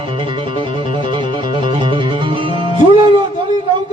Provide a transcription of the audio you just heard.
ઝૂલેલો ધણી.